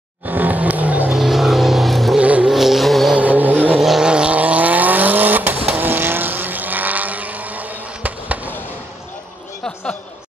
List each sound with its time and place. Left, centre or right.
0.3 s vehicle: right
1.1 s vehicle: centre
2.1 s vehicle: right
2.4 s vehicle: centre
3.2 s vehicle: right
3.7 s vehicle: centre
4.0 s vehicle: right
4.3 s vehicle: right